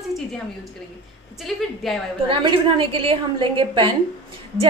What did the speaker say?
सी चीजें हम यूज करेंगे। तो चलिए फिर DIY तो रेमेडी बनाने के लिए हम लेंगे पेन।